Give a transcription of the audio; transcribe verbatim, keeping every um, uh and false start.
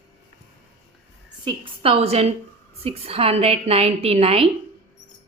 Six thousand six hundred ninety nine.